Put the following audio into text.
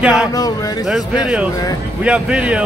Guy. Know, man. There's videos. Man. We got video.